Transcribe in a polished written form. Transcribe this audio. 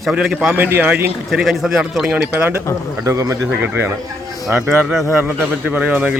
ശബരിമലയ്ക്ക് പോകാൻ വേണ്ടി ആഴിയും ചെറിയ കഞ്ഞി സദ്യ നടത്തി തുടങ്ങിയാണ്. ഇപ്പോൾ ഏതാണ്ട് അഡ്വ കമ്മിറ്റി സെക്രട്ടറിയാണ്. നാട്ടുകാരുടെ സഹകരണത്തെ പറ്റി പറയുകയാണെങ്കിൽ.